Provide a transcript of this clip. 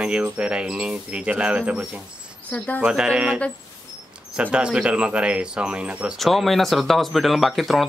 જેવું કરાયું નહીં, રિઝલ્ટ આવે તો પછી વધારે શ્રદ્ધા હોસ્પિટલમાં કરાવી 6 મહિના ક્રોસ. 6 મહિના શ્રદ્ધા હોસ્પિટલમાં, બાકી 3.